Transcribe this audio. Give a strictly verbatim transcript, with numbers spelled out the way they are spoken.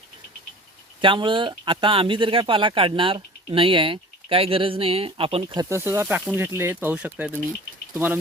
त्यामुळं आता आम्ही तर काय पाला काढणार नाही आहे, काय गरज नाही आहे. आपण खतंसुद्धा टाकून घेतले आहेत, पाहू शकताय तुम्ही. तुम्हाला.